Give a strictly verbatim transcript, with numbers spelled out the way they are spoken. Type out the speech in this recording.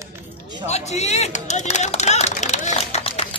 جی۔